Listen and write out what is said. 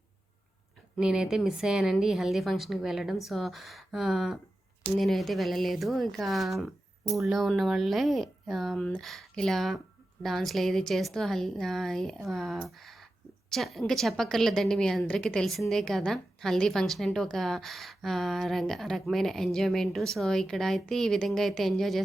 నేనైతే మిస్ అయ్యానండి ఈ హల్దీ ఫంక్షన్కి వెళ్ళడం. సో నేనైతే వెళ్ళలేదు. ఇంకా ఊళ్ళో ఉన్న వాళ్ళే ఇలా డాన్స్లు ఏది చేస్తూ ఇంకా చెప్పక్కర్లేదండి, మీ అందరికీ తెలిసిందే కదా హల్దీ ఫంక్షన్ అంటే ఒక రకమైన ఎంజాయ్మెంట్. సో ఇక్కడ అయితే ఈ విధంగా అయితే ఎంజాయ్.